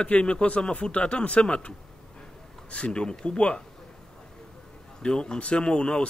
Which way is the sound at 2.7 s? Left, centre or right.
Left.